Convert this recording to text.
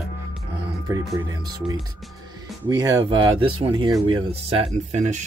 Pretty damn sweet. We have this one here, we have a satin finish.